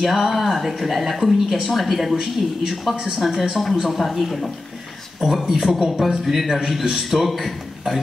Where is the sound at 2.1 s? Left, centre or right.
Centre.